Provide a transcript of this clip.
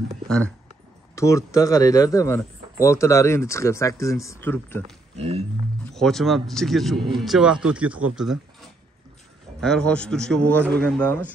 Mana to'rtta qaranglarda, mana oltilari endi chiqyapti, sakkizinchisi turibdi. Qochmabdi, kech uncha vaqt o'tib ketib qolibdi-da. Agar hozir turishga bo'g'oz bo'lgandami?